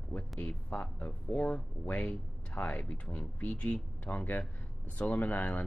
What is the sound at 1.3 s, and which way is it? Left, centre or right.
Speech, left.